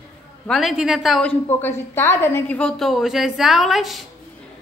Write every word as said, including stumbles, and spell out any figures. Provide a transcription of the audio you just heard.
Valentina tá hoje um pouco agitada, né? Que voltou hoje às aulas.